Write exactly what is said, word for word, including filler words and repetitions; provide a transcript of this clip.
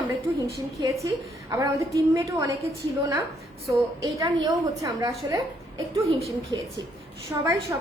আমরা একটু হিমশিম খেয়েছি। আবার আমাদের টিমমেটও অনেকে ছিল না, সো এইটা নিয়েও হচ্ছে আমরা আসলে একটু হিমশিম খেয়েছি। সবাই।